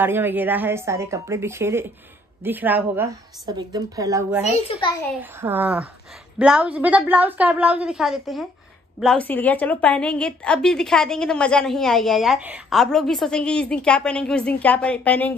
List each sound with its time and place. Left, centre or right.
0.0 s a woman's voice: centre
4.5 s a child's voice: centre
5.2 s a woman's voice: centre